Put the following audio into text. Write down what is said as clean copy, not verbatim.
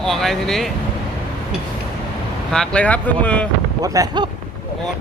ออกไงทีนี้ หักเลยครับเครื่องมือ หมดแล้ว หมด